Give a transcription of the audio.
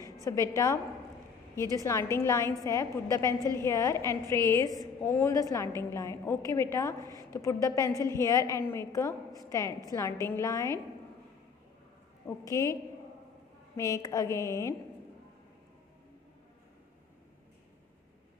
So बेटा ये जो slanting lines है, put the pencil here and trace all the slanting line. Okay बेटा, तो put the pencil here and make a slanting line. Okay, make again.